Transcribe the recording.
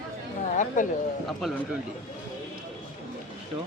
Apple. Apple 120 ಎಷ್ಟು?